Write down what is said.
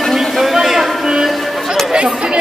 문승권 선수 격투기.